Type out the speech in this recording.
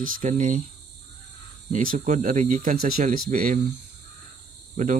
Is kani nya isukod ari gikan sa Shell SBM padung.